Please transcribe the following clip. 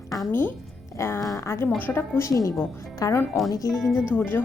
আমি আগে মশলাটা কষিয়ে নিব, কারণ অনেকেরই কিন্তু ধৈর্য।